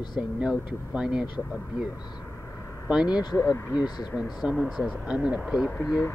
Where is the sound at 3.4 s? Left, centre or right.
Left.